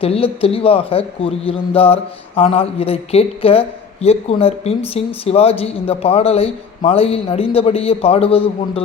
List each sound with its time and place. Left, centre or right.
0.0 s a man's voice: left